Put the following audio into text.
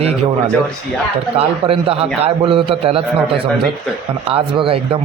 घेऊन आले. तर कालपर्यंत हा काय बोलत होता त्यालाच नव्हता समजत, पण आज बघा एकदम.